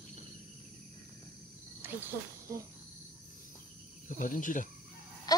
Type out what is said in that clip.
Phải đi了。